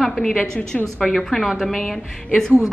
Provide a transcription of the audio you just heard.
Company that you choose for your print on demand is who's